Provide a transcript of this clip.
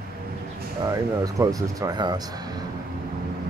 Even though it's closest to my house.